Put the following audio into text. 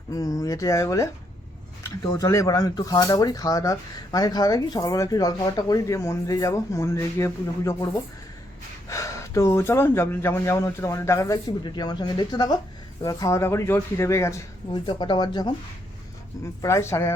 ইয়েতে যাবে বলে। তো চলো এবার আমি একটু খাওয়া দাওয়া করি। খাওয়া দাওয়া মানে খাওয়া দাওয়া কি, সকালবেলা একটু জল খাবারটা করি, দিয়ে মন্দিরে যাবো, মন্দিরে গিয়ে পুজো পুজো করবো। তো চলো যেমন যেমন হচ্ছে তোমাদের দেখাতে থাকছি, ভিডিওটি আমার সঙ্গে দেখতে থাকো। এবার খাওয়া দাওয়া করি, জোর খিদে পেয়ে গেছে। বুঝতে কটা বাজছে এখন, প্রায় সাড়ে।